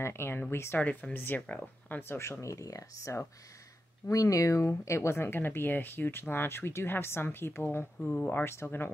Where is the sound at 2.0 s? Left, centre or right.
Left.